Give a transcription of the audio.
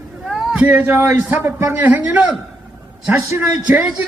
피해자의 사법방해 행위는 자신의 죄질.